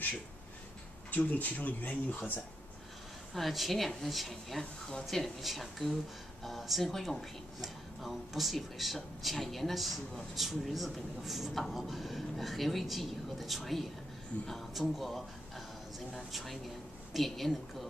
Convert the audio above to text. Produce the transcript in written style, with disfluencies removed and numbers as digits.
事，究竟其中的原因何在？前两天抢盐和这两天抢购生活用品，不是一回事。抢盐呢是出于日本那个福岛核危机以后的传言，中国人呢传言碘盐能够。